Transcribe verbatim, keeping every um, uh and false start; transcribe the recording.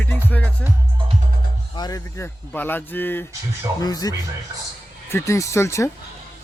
Fittings হয়ে গেছে। আর এদিকে বালাজি মিউজিক ফিটিংস চলছে।